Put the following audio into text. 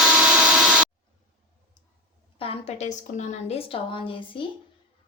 Pan పెట్టేసుకున్నానండి, stove on చేసి.